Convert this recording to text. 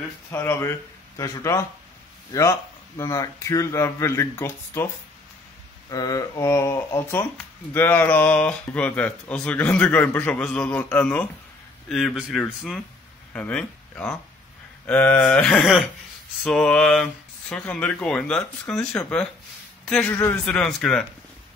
Her har vi T-skjorta. Ja, den er kul. Det er veldig godt stoff. Og alt sånn. Det er da kvalitet. Og så kan du gå inn på shopbest.no i beskrivelsen. Henning? Ja. Så kan dere gå inn der, så kan dere kjøpe T-skjorte hvis dere ønsker det.